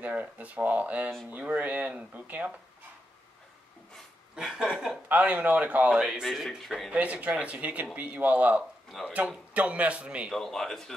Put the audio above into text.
There this fall, and you were in boot camp? I don't even know what to call it. Basic training. Basic training, so he could beat you all up. No, don't mess with me. Don't lie to